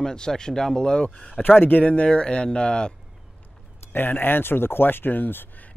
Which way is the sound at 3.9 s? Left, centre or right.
Left.